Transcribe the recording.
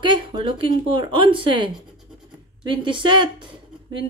Okay, we're looking for 11, 27,